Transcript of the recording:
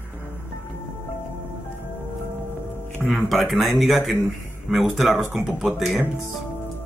Para que nadie diga que me gusta el arroz con popote, ¿eh?